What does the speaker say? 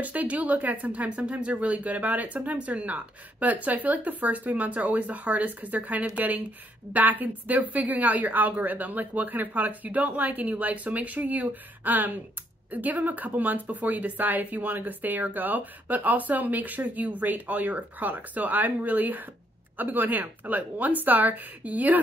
Which they do look at sometimes. Sometimes they're really good about it. Sometimes they're not. But so I feel like the first 3 months are always the hardest because they're kind of getting back and they're figuring out your algorithm, like what kind of products you don't like and you like. So make sure you give them a couple months before you decide if you want to go stay or go, but also make sure you rate all your products. So I'll be going ham. I'm like 1 star, you don't